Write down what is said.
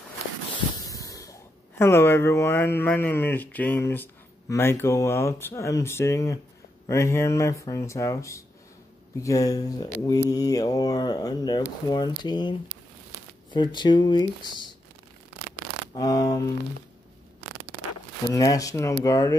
Hello everyone, my name is James Michael Welch. I'm sitting right here in my friend's house because we are under quarantine for 2 weeks. The National Guard